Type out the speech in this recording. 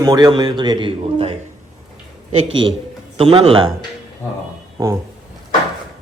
মরিয়ম তো রেডি হইব তাই। এ কি তোমরা আনলা? ও।